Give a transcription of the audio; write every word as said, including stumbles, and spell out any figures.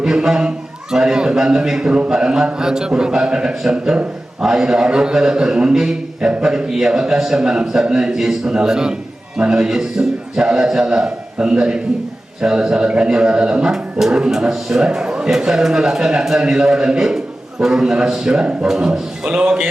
కుటుంబం, వారి యొక్క బంధుమిత్రులు పరమాత్మ కృపా కటాక్షంతో ఆయుర ఆరోగ్యాలతో నుండి ఎప్పటికీ ఈ అవకాశం మనం సద్వినియోగం చేసుకున్నాలని మనం చేస్తూ చాలా చాలా అందరికీ చాలా చాలా ధన్యవాదాలమ్మా. ఓం నమ శివాయ. ఎక్కడ ఉన్న అక్కడ అట్లా నిలబడండి. ఓం నమ శివాయ, ఓం నమ శివాయ. బోలో.